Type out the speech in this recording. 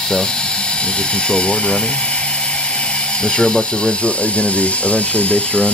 So there's a control board running. This robot's going to be eventually based around